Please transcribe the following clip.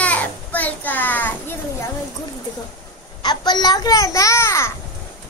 Apple का। ये देखो यहाँ गुड़ देखो, एप्पल लग रहा है ना।